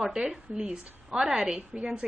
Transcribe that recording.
Sorted list or array, we can say.